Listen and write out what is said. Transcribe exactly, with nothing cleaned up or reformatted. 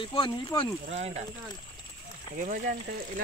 Hipon, hipon. Lagay mo dyan sa.